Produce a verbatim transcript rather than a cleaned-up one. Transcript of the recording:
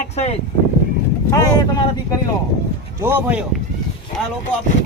છે. થાય એ તમારાથી કરી લો. જો ભાઈઓ, આ લોકો આપણી.